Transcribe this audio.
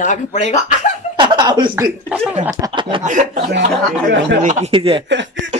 आके पड़ेगा। देखी जाए।